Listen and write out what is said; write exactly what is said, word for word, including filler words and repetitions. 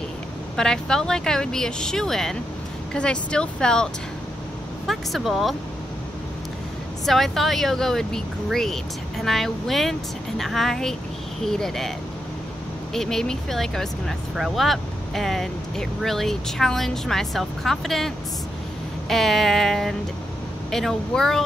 But I felt like I would be a shoo-in 'cause I still felt flexible. So I thought yoga would be great, and I went and I hated it. It made me feel like I was gonna throw up, and it really challenged my self-confidence. And in a world